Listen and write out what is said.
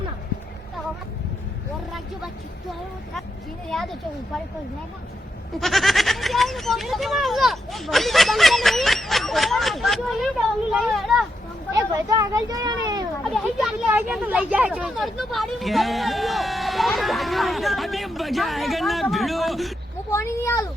વર રાખજો બા, ચિત્તો આવ્યો. જીને યાદ છે ઉપાડે કોઈ જાય ના. એ ભાઈ તો આગળ જોયો ને, તો લઈ જાય છે. अभी मजा आएगा ना भिड़ो। હું પાણી નહીં આલું.